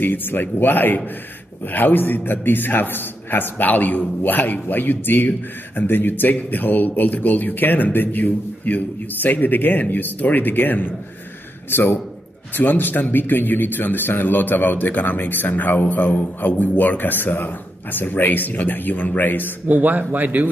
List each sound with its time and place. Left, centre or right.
0.0 s a man's voice: left
19.7 s speech: right